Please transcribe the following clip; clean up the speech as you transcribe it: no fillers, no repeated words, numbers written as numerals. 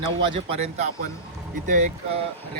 9 वाजेपर्यंत आपण इथे एक.